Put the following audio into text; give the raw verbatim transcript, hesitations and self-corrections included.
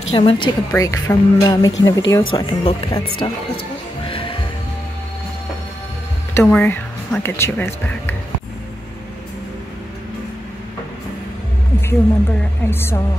Okay, I'm gonna take a break from uh, making a video so I can look at stuff as well. But don't worry, I'll get you guys back. If you remember, I saw